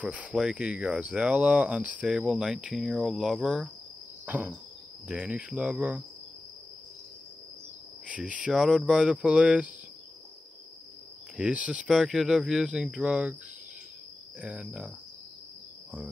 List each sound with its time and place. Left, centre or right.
0.0 s speech: centre
4.3 s cricket: right
5.0 s speech: centre
8.1 s speech: centre
11.3 s speech: centre
11.9 s speech: centre
14.4 s speech: centre